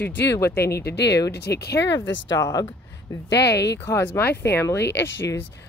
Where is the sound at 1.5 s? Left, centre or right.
Left.